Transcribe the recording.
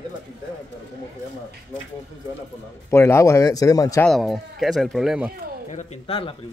La pinté, pero ¿cómo se llama? No funciona por el agua. Por el agua se ve manchada, vamos. Que ese es el problema. Quiero pintarla primero.